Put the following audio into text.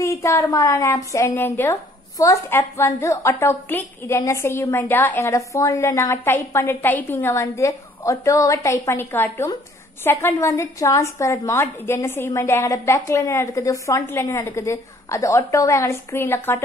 தாறுமாறான apps என்னென்று, first of வந்து auto click. இது என்ன செய்யுமெண்டா எங்களோட போன்ல நாங்க டைப் பண்ண டைப்பிங்கை வந்து ஆட்டோவை டைப் பண்ணி காட்டும். செகண்ட் வந்து டிரான்ஸ்பரண்ட் மாட். இது என்ன செய்யுமெண்டா எங்களோட பேக்ல என்ன நடக்குது, ஃப்ரண்ட்ல என்ன நடக்குது, அது ஆட்டோவை எங்களோட ஸ்கிரீன்ல காட்டும்.